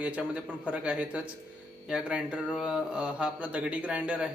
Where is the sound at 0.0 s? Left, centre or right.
Centre.